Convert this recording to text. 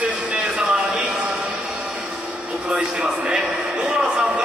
名様にお配りしてますね。野原さんが。